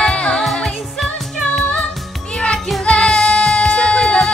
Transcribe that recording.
Always so strong, miraculous.